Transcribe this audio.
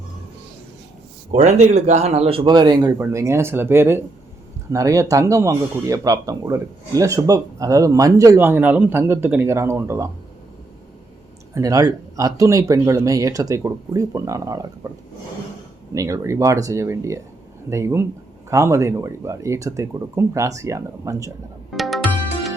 குழந்தைகளுக்காக நல்ல சுபகாரியங்கள் பண்ணுவீங்க. சில பேர் நிறைய தங்கம் வாங்கக்கூடிய பிராப்தம் கூட இருக்குது. இல்லை சுப, அதாவது மஞ்சள் வாங்கினாலும் தங்கத்துக்கு நிகரான ஒன்று தான். அந்த நாள் அத்துணை பெண்களுமே ஏற்றத்தை கொடுக்கக்கூடிய பொன்னான நாளாக்கப்படுது. நீங்கள் வழிபாடு செய்ய வேண்டிய தெய்வம் காமதேனு வழிபாடு ஏற்றத்தை கொடுக்கும். ராசியான நிறம் மஞ்சள் நிறம்.